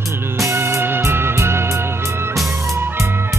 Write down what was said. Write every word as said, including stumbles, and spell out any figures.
លឺ។